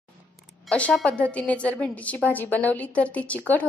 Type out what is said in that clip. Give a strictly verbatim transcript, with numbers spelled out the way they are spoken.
अशा पद्धतीने जर भेंडीची भाजी बनवली तर ती चिकट.